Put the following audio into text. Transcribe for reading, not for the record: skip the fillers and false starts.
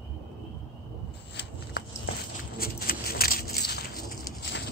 (no speech)